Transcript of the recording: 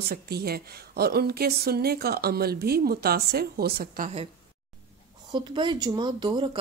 सकती है और उनके सुनने का अमल भी मुतासर हो सकता है। खुतबा जुमा दो।